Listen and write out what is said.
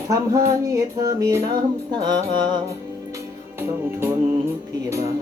ทำให้เธอมีน้ำตา ต้องทนพี่มา